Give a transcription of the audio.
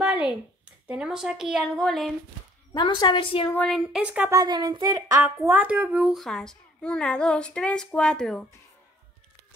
Vale, tenemos aquí al golem. Vamos a ver si el golem es capaz de vencer a 4 brujas. 1, 2, 3, 4.